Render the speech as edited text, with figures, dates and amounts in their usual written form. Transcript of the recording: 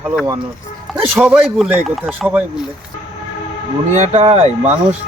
ভালো মানুষ। হ্যাঁ, সবাই বলে এই কথা, সবাই বলে। দুনিয়াটাই মানুষ।